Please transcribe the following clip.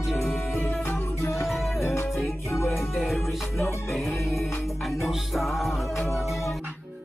Let me take you where there is no pain and no sorrow.